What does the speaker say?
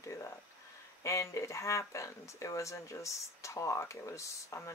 Do that. And it happened. It wasn't just talk. It was, I'm